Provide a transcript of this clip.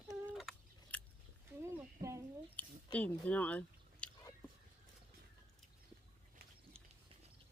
หมดแตงเลย อิ่มพี่น้องเอ้ย